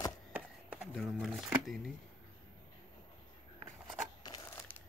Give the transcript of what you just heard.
Dalamannya seperti ini.